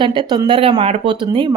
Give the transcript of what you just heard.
అంటే తొందరగా మాడిపోతుంది.